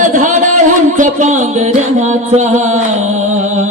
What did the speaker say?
झाडा उंच पांघराचा.